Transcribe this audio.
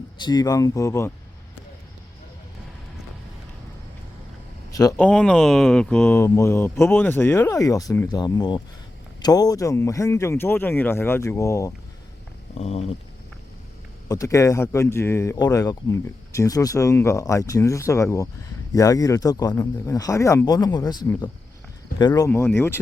지방법원. 저 오늘 그 뭐 법원에서 연락이 왔습니다. 뭐 조정, 뭐 행정 조정이라 해가지고 어떻게 할 건지 오래 해갖고 진술서인가, 아니 진술서 가지고 이야기를 듣고 왔는데 그냥 합의 안 보는 걸로 했습니다. 별로 뭐 뉘우치.